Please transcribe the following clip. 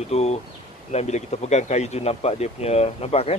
Tu. Dan bila kita pegang kayu tu, nampak dia punya, nampak kan?